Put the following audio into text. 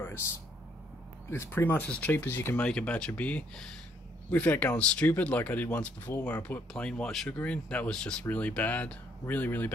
It's pretty much as cheap as you can make a batch of beer without going stupid like I did once before where I put plain white sugar in. That was just really bad, really, really bad.